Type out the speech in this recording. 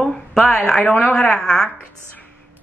But I don't know how to act.